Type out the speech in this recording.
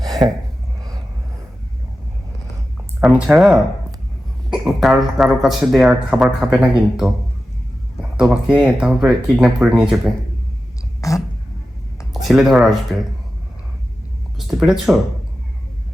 হ্যাঁ, আমি ছাড়া কারো কারো কাছে দেয়া খাবার খাবে না কিন্তু, তোমাকে তারপরে কিডন্যাপ করে নিয়ে যাবে, ছেলে ধরা আসবে, বুঝতে পেরেছো?